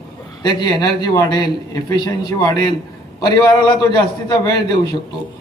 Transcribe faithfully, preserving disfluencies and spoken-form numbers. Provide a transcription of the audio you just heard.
त्याची एनर्जी वाढेल, एफिशियन्सी वाढेल, परिवाराला तो जास्तीचा वेळ देऊ शकतो.